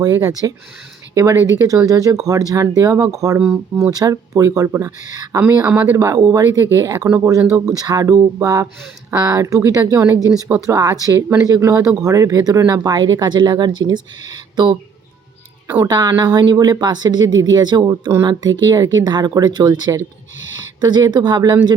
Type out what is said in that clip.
হয়ে গেছে। এবার এদিকে চলছে হচ্ছে ঘর ঝাড় দেওয়া বা ঘর মোছার পরিকল্পনা। আমি আমাদের ও বাড়ি থেকে এখনও পর্যন্ত ঝাড়ু বা টুকিটাকি অনেক জিনিসপত্র আছে, মানে যেগুলো হয়তো ঘরের ভেতরে না বাইরে কাজে লাগার জিনিস, তো ওটা আনা হয়নি বলে পাশের যে দিদি আছে ওনার থেকেই আর কি ধার করে চলছে আর কি। তো যেহেতু ভাবলাম যে।